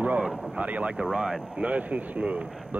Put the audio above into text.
Road. How do you like the ride? Nice and smooth. The